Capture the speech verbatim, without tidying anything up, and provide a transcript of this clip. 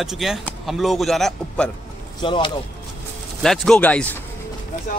आ चुके हैं, हम लोगों को जाना है ऊपर। चलो आ जाओ, let's go guys.